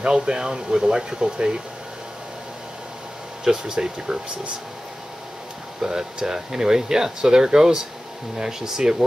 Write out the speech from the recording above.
Held down with electrical tape, just for safety purposes. But anyway, yeah, so there it goes. You can actually see it work.